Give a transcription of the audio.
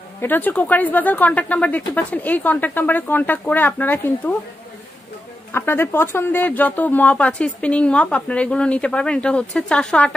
এটা হচ্ছে কোকারিজ বাজার, কন্ট্যাক্ট নাম্বার দেখতে পাচ্ছেন। এই কন্ট্যাক্ট নাম্বারে কন্ট্যাক্ট করে আপনারা কিন্তু আপনাদের পছন্দের যত মপ আছে, স্পিনিং মপ, আপনারা এগুলো নিতে পারবেন। এটা হচ্ছে 428।